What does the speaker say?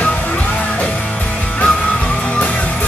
Alright. Now I'm all.